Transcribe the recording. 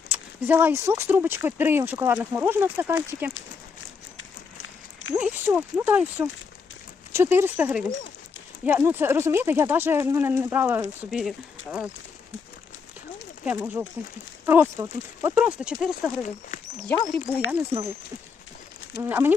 Взяла і сок з трубочкою, три шоколадних мороженого в стаканчики. Ну і все, ну та і все. 400 гривень. Я, ну це розумієте, я навіть, ну, не брала собі кему жовту. Просто, от просто 400 гривень. Я грібу, я не знаю. А мені.